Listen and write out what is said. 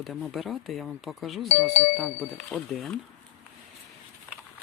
Будемо обирати, я вам покажу зразу, так буде один.